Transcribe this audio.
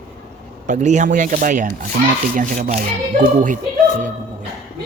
Pagliha mo yan kabayan, automatic yan siya kabayan, guguhit. Kaya guguhit.